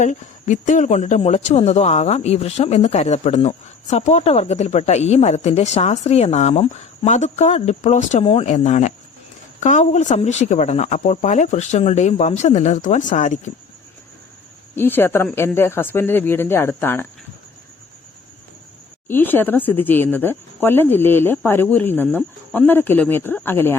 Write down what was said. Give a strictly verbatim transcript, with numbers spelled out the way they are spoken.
വിത്തുകൾ കൊണ്ടിട്ട് മുളച്ചു വന്നതോ ആകാം ഈ വൃക്ഷം എന്ന് കരുതപ്പെടുന്നു. സപ്പോർട്ട വർഗത്തിൽപ്പെട്ട ഈ മരത്തിന്റെ ശാസ്ത്രീയ നാമം മധുക്ക ഡിപ്ലോസ്റ്റമോൺ എന്നാണ്. കാവുകൾ സംരക്ഷിക്കപ്പെടണം. അപ്പോൾ പല വൃക്ഷങ്ങളുടെയും വംശം നിലനിർത്തുവാൻ സാധിക്കും. ഈ ക്ഷേത്രം എന്റെ ഹസ്ബൻഡിന്റെ വീടിന്റെ അടുത്താണ്. ഈ ക്ഷേത്രം സ്ഥിതി ചെയ്യുന്നത് കൊല്ലം ജില്ലയിലെ പരവൂരിൽ നിന്നും ഒന്നര കിലോമീറ്റർ അകലെയാണ്.